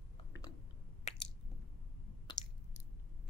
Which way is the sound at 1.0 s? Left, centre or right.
Centre.